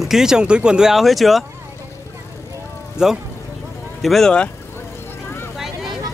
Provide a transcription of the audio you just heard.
Kỹ trong túi quần túi áo hết chưa? Giống. Tìm hết rồi á?